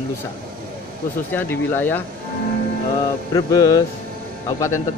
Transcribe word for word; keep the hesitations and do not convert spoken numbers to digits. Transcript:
Lusa, khususnya di wilayah eh, Brebes, Kabupaten.